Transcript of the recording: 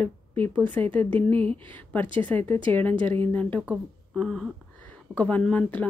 Peoples అయితే దీన్ని purchase అయితే చేయడం జరిగింది. అంటే ఒక 1 మంత్లో.